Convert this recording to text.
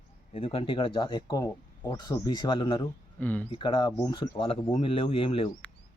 ఎందుకంటే ఇక్కడ ఎక్కువ ఓట్స్ బీసీ వాళ్ళు ఉన్నారు. ఇక్కడ భూములు వాళ్ళకు భూములు లేవు, ఏం లేవు.